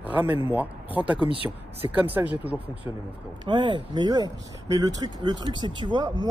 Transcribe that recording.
Ramène-moi, prends ta commission. C'est comme ça que j'ai toujours fonctionné, mon frérot. Ouais. Mais le truc, c'est que tu vois, moi.